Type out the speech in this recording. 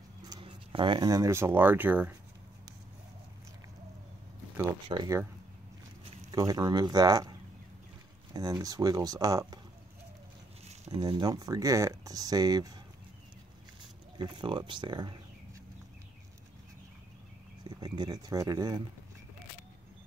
All right, and then there's a larger Phillips right here. Go ahead and remove that. And then this wiggles up. And then don't forget to save your Phillips there. See if I can get it threaded in.